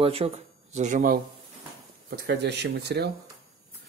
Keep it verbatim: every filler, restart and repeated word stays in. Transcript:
Кулачок, зажимал подходящий материал.